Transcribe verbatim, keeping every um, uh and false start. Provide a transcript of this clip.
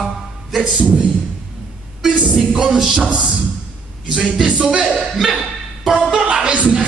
D'être sauvés. Une seconde chance. Ils ont été sauvés, même pendant la résurrection.